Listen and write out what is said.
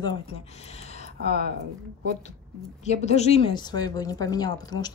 Давать мне. Вот я бы даже имя свое бы не поменяла, потому что.